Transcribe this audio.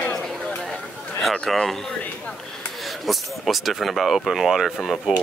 How come? What's different about open water from a pool?